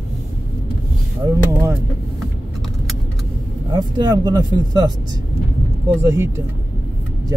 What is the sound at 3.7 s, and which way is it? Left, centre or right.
Speech, centre.